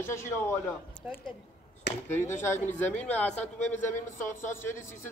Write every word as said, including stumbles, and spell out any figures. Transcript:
شیرم والا. تری تشاید زمین من اصلا تو میم زمین من ساز ساز شدی سیصد.